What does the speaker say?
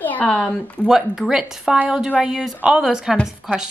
What grit file do I use? All those kind of questions.